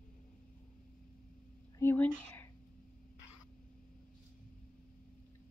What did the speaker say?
Are you in here?